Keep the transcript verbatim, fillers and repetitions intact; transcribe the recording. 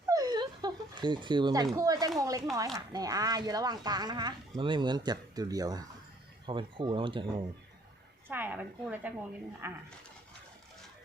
คือคือมัน จัดคู่แล้วจะงงเล็กน้อยค่ะเนี่ยอ่าอยู่ระหว่างกลางนะคะ มันไม่เหมือนจัดเดี่ยวๆนะพอเป็นคู่แล้วมันจะงง ใช่ค่ะเป็นคู่แล้วจะงงนิดนึงค่ะอ่า